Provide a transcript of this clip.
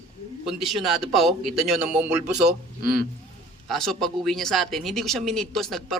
Kondisyonado pa oh. Kita nyo, namumulbos oh. Kaso pag uwi niya sa atin, hindi ko siya minitos, nagpa